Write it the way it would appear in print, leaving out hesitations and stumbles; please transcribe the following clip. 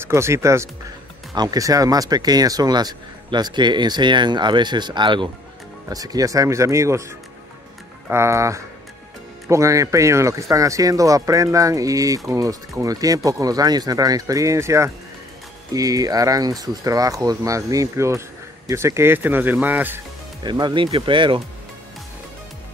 Cositas, aunque sean más pequeñas, son las que enseñan a veces algo. Así que ya saben, mis amigos, pongan empeño en lo que están haciendo, aprendan y con el tiempo, con los años tendrán experiencia y harán sus trabajos más limpios. Yo sé que este no es el más limpio, pero